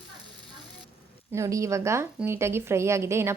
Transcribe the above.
ನೋಡಿ, ಇವಾಗ ನೀಟಾಗಿ ಫ್ರೈ ಆಗಿದೆ. ಇನ್ನು.